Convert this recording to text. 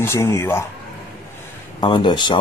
星鱼吧，他们的小。